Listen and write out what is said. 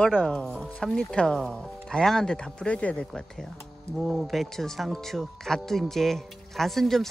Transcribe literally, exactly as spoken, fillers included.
워터 삼 리터 다양한 데 다 뿌려줘야 될 것 같아요. 무, 배추, 상추, 갓도 이제 갓은 좀.